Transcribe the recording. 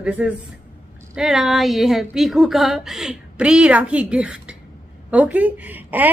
This is ये है पीकू का pre Rakhi gift. Okay.